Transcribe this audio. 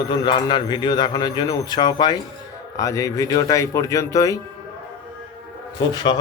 নতুন রান্নার ভিডিও দেখানোর জন্য উৎসাহ পাই। আজ এই ভিডিওটা এই পর্যন্তই। খুব সহজ।